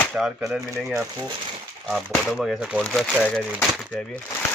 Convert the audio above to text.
4 colour मिलेंगे आपको। आप बॉटम में ऐसा कॉन्ट्रास्ट आएगा, देख सकते हैं अभी।